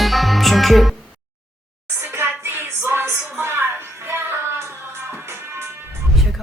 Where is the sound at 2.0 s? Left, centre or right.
Right.